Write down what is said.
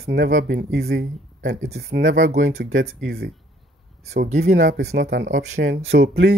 It's never been easy and it is never going to get easy. So giving up is not an option. So please.